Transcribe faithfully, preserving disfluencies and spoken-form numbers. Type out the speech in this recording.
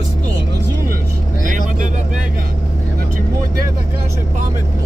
Razumeš? Nema gde da bega. Znači, moj deda kaže pametno.